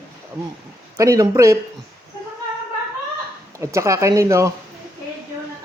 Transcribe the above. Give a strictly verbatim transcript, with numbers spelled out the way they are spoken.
Um, kaninong brief? Sa mga bata. At saka kanino? Kay Jonathan.